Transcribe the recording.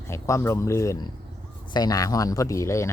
ให้ความร่มรื่น ใส่หน้าฮ้อนพอดีเลยนะ